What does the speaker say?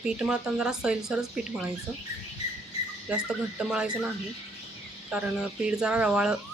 पीठ मळताना जरा सैलसरच पीठ मळायचं, जास्त घट्ट मळायचं नाही, कारण पीठ जरा रवाळ.